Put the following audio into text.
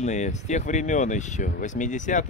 С тех времен еще, 80-е.